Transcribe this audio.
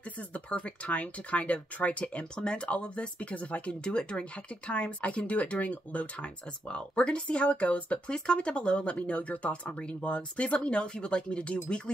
This is the perfect time to kind of try to implement all of this, because if I can do it during hectic times, I can do it during low times as well. We're going to see how it goes, but please comment down below and let me know your thoughts on reading vlogs. Please let me know if you would like me to do weekly